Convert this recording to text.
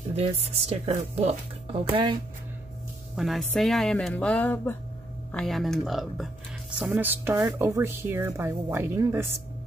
This sticker book, okay? When I say I am in love, I am in love. So I'm going to start over here by whiting this.